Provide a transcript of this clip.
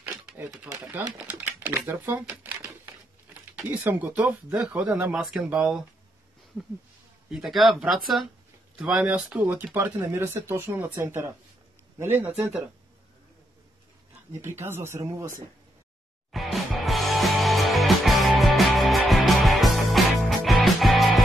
Ето това така. Издърпвам. И съм готов да ходя на маскен бал. И така, Враца, това е мястото, Лъки Парти намира се точно на центъра. Нали? На центъра. Не приказва, срамува се.